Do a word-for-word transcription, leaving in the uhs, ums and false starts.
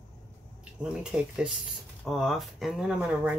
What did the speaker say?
Let me take this off, and then I'm gonna run